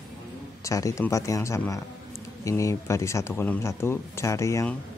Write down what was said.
Cari tempat yang sama. Ini baris 1 kolom 1, cari yang